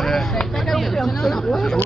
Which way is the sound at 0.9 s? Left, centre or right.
Centre.